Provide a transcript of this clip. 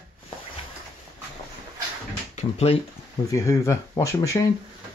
Complete with your Hoover washing machine.